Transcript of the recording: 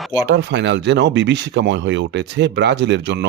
Quarter final যেন বিভীষিকাময় হয়ে উঠেছে ব্রাজিলের জন্য।